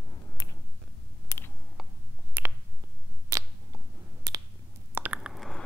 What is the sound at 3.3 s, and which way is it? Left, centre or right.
Finger snapping, right.